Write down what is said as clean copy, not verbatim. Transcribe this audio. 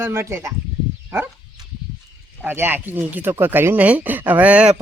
મત લેતા. હા, અરે આખી જિંદગી તો કોઈ કર્યું નહીં હવે.